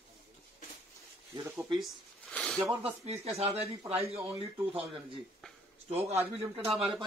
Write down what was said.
ये देखो पीस, जबरदस्त पीस के साथ है जी। प्राइस ओनली 2000 जी। स्टॉक आज भी लिमिटेड है हमारे पास।